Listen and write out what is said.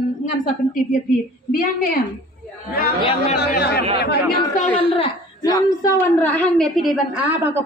Ngan sa pyntip ïa phi. Biang ne em? Ngan sa wanrah. Ngan sa wanrah hangne phi dei ban ap ha ka